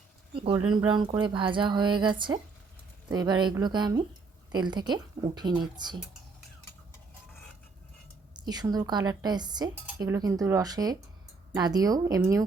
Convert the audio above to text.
Golden brown করে ভাজা হয়ে গেছে। তো এবার এগুলোকে আমি তেল থেকে উঠিয়ে নিচ্ছি। কি সুন্দর কালারটা এসছে। এগুলো কিন্তু রসে না দিয়েও এমনিও।